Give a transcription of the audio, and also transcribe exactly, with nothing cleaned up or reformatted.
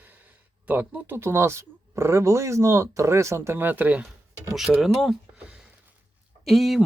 Так, ну тут у нас приблизно три сантиметри у ширину. І